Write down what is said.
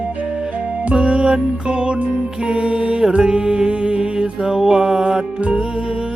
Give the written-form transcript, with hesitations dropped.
เหมือนคุณคีรีสวัสดพื้